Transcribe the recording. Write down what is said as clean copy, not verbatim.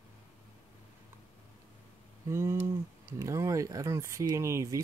No, I don't see any V